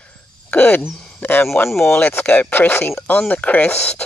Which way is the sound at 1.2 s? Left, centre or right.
Left.